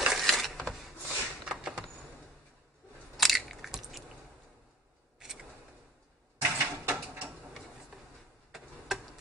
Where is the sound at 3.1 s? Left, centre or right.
Centre.